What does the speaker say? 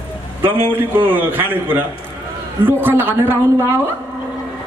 दमौलीको खानेकुरा। लोकल हानेर आउनु भयो।